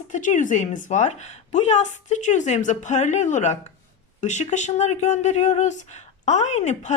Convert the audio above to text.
Yansıtıcı yüzeyimiz var. Bu yansıtıcı yüzeyimize paralel olarak ışık ışınları gönderiyoruz. Aynı.